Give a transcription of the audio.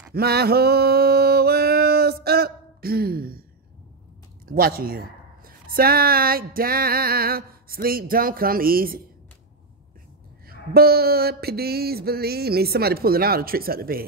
My whole world's up. Watching you. Side down. Sleep don't come easy. But please believe me. Somebody pulling all the tricks out the bag.